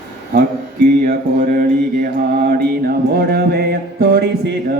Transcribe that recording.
ಹಕ್ಕಿಯ ಕೊರಳಿಗೆ ಹಾಡಿನ ಒಡವೆಯ ತೊಡಿಸಿದ.